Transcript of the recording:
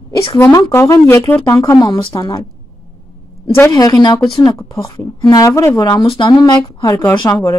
Իսկ ոմանք կարող են երկրորդ անգամ ամուսնանալ։ Ձեր հեղինակությունը կփոխվի։ Հնարավոր է, որ ամուսնանում եք հարգարժան որևէ։